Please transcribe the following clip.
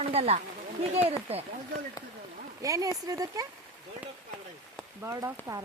ಒಣಗಲ್ಲ, ಹೀಗೆ ಇರುತ್ತೆ. ಏನ್ ಹೆಸರು ಇದಕ್ಕೆ? Bird of.